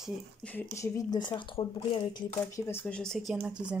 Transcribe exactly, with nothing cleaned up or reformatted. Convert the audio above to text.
J'évite de faire trop de bruit avec les papiers parce que je sais qu'il y en a qui aiment.